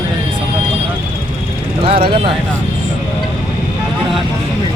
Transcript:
ఈ సందర్భంగా ఆయన విగ్రహానికి.